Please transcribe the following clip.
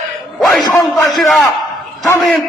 ওই সন্ত্রাসীরা জামিন।